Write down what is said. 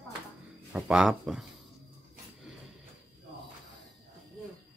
Apa-apa.